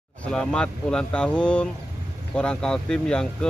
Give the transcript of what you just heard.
Selamat ulang tahun Koran Kaltim yang ke.